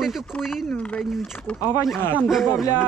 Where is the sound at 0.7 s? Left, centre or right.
Left.